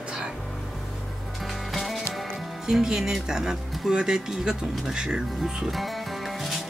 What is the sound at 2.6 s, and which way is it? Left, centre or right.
Speech, centre.